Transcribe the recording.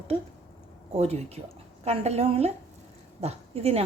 കോരി വയ്ക്കുക. കണ്ടല്ലോ നിങ്ങൾ. ദാ ഇതിന.